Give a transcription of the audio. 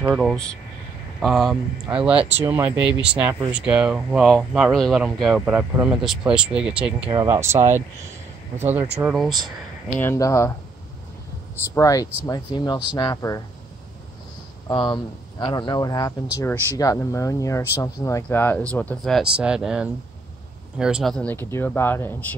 Turtles. I let two of my baby snappers go. Well, not really let them go, but I put them at this place where they get taken care of outside with other turtles. And Spritez, my female snapper, I don't know what happened to her. She got pneumonia or something like that is what the vet said, and there was nothing they could do about it, and she